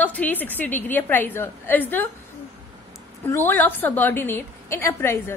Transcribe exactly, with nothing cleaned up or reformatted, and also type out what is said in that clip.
Of three sixty degree appraisal is the role of subordinate in appraisal.